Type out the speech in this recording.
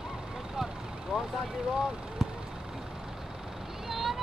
Wrong, Sanji, wrong.